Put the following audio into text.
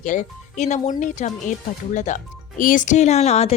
இந்த முன்னேற்றம் ஏற்பட்டுள்ளது. இஸ்ரேலால்.